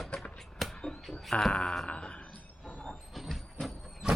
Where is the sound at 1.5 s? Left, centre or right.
Centre.